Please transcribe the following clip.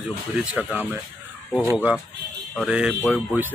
जो ब्रिज का काम है वो होगा। और ये।